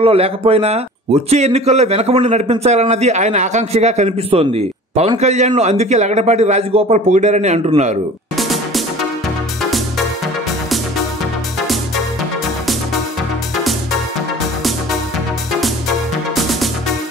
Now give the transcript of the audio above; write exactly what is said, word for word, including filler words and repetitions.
లేకపోయినా వచ్చే ఎన్నికల్లో వెనకముండి నడిపించాలన్నది ఆయన ఆకాంక్షగా కనిపిస్తోంది. పవన్ కళ్యాణ్ ను అందుకే లగడపాటి రాజగోపాల్ పొగిడారని అంటున్నారు.